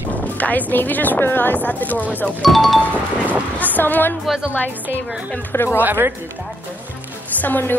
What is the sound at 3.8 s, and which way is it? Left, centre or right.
Speech, left.